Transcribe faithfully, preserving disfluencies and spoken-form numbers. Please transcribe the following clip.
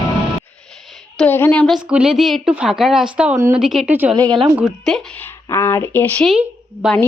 তো এখানে আমরা স্কুলে দিয়ে একটু ফাঁকা রাস্তা অন্যদিকে একটু চলে গেলাম ঘুরতে, আর এসেই বানিয়ে।